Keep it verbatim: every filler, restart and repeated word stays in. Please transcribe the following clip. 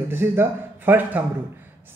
This is the first thumb rule.